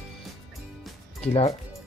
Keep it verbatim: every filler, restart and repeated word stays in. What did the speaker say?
Kila.